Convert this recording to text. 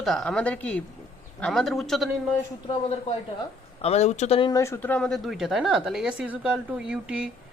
আমাদের কি, আমাদের উচ্চতা নির্ণয়ের সূত্র আমাদের কয়টা? আমাদের উচ্চতা নির্ণয় সূত্র আমাদের দুইটা, তাই না? তাহলে S is equal to UT.